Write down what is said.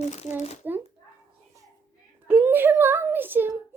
Açtım. Günlüğümü almışım.